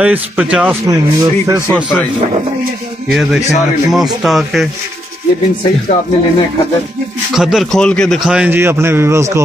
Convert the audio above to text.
इस 50 में सिर्फ और सिर्फ। ये देखें, इतना स्टॉक है। ये बिन सईद का आपने लेना है खदर। खदर खोल के दिखाएं जी अपने व्यूअर्स को।